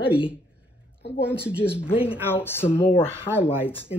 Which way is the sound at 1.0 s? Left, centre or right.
Left.